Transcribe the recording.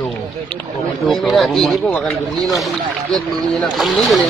ไม่น่าที่นี่พวกกันตรงนี้เนาะเกิดมือนะมันนี้อยู่เลย